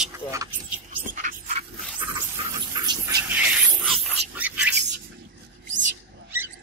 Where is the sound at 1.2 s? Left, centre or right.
Right.